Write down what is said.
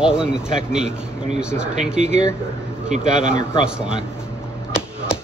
All in the technique. You're gonna use this pinky here. Keep that on your crust line.